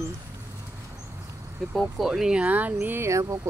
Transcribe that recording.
Ni pokok ni ha, ni pokok.